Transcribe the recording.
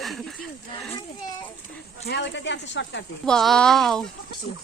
হ্যাঁ, ওইটা দিয়ে আছে শর্টকাটে। ওয়াও।